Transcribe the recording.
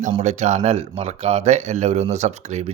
നമ്മുടെ ചാനൽ മറക്കാതെ എല്ലാവരും ഒന്ന് സബ്സ്ക്രൈബ്.